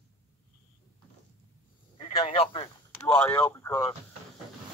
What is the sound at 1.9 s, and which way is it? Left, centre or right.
Telephone, centre.